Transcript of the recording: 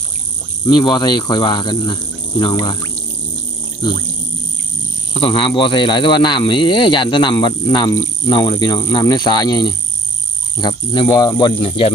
มีบ่อใส่ค่อยว่ากันนะพี่น้องว่า นี่ เขาต้องหาบ่อใส่หลายแต่ว่าน้ำนี่เอ๊ะย่านแต่น้ำบัดน้ำเน่าเลยพี่น้องน้ำในสาใหญ่เนี่ย นะครับในบ่อดินเนี่ยย่าน